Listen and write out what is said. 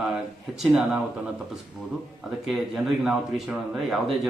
ಹೆಚ್ಚಿನ ಅನಾಹುತವನ್ನು ತಪ್ಪಿಸಬಹುದು. ಅದಕ್ಕೆ ಜನರಿಗೆ ನಾವು ತಿಳಿಸೋಣ ಅಂದರೆ ಯಾವುದೇ.